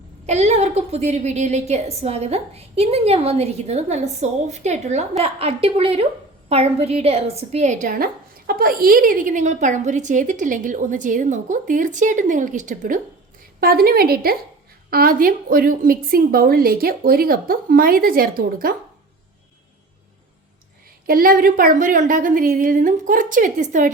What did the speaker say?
എല്ലാവർക്കും പുതിയൊരു വീഡിയോയിലേക്ക് സ്വാഗതം. ഇന്ന് ഞാൻ വന്നിരിക്കുന്നത് നല്ല സോഫ്റ്റ് ആയിട്ടുള്ള നല്ല അടിപൊളി ഒരു പഴംപൊരിയുടെ റെസിപ്പി ആയിട്ടാണ്. അപ്പോൾ ഈ രീതിക്ക് നിങ്ങൾ പഴംപൊരി ചെയ്തിട്ടില്ലെങ്കിൽ ഒന്ന് ചെയ്ത് നോക്കൂ, തീർച്ചയായിട്ടും നിങ്ങൾക്ക് ഇഷ്ടപ്പെടും. അപ്പോൾ അതിന് വേണ്ടിയിട്ട് ആദ്യം ഒരു മിക്സിംഗ് ബൗളിലേക്ക് 1 കപ്പ് മൈദ ചേർത്ത് കൊടുക്കാം. എല്ലാവരും പഴംപൊരി ഉണ്ടാക്കുന്ന രീതിയിൽ നിന്നും കുറച്ച് വ്യത്യസ്തമായിട്ട്.